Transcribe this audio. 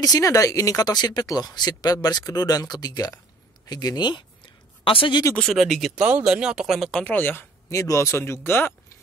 Di sini ada indikator seatbelt loh, seatbelt baris kedua dan ketiga. Kayak gini. AC juga sudah digital dan ini auto climate control ya. Ini dual zone juga.